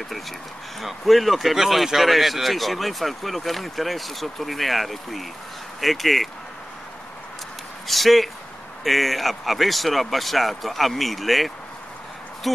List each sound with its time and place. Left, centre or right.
0.7 s speech: centre
7.9 s speech: centre